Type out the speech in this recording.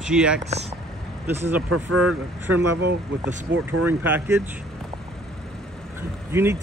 GX. This is a preferred trim level with the Sport Touring package. Unique.